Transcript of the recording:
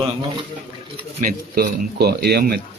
మెత్తు ఇంకో ఇదేమో.